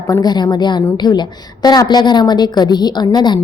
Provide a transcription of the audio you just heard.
आपण घरामध्ये आणून ठेवल्या तर आपल्या घरामध्ये कधीही अन्नधान्य.